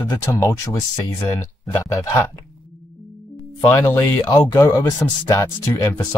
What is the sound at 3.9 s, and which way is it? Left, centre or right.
Speech, left.